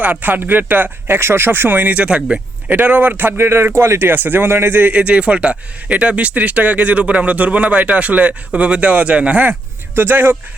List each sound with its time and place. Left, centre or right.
0.0 s speech: right
2.0 s speech: centre
2.6 s speech: right
3.3 s a man's voice: right
4.9 s speech: right